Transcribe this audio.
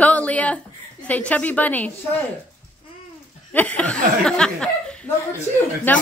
Go, Aaliyah. Say chubby bunny. Number two.